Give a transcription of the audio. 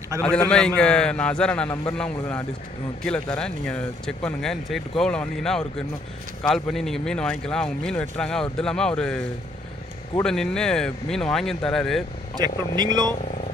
அது இல்லாமல் இங்கே நான் அசாரா நான் நம்பர்லாம் உங்களுக்கு நான் கீழே தரேன், நீங்கள் செக் பண்ணுங்கள். இந்த சைடு கோவளம் வந்தீங்கன்னா அவருக்கு இன்னும் கால் பண்ணி நீங்கள் மீன் வாங்கிக்கலாம். அவங்க மீன் வெட்டுறாங்க. அவர் இது இல்லாமல் அவர் கூட நின்று மீன் வாங்கியும் தராரு. செக் பண்ண நீங்களும்.